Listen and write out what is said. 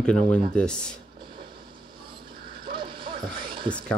Gonna win this. This